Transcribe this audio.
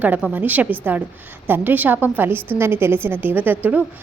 గడపమని శపిస్తాడు. తండ్రి శాపం ఫలిస్తుందని తెలిసిన దేవదత్తుడు.